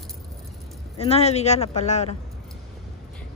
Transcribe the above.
No se diga la palabra.